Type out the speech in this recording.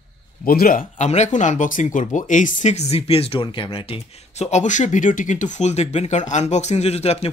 বন্ধুরা, আমরা এখন আনবক্সিং করব এই 6 GPS drone ক্যামেরাটি। সো অবশ্যই ভিডিওটি কিন্তু ফুল দেখবেন, কারণ আনবক্সিং যদি আপনি